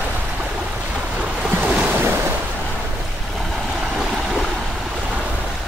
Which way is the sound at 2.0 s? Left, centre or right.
Right.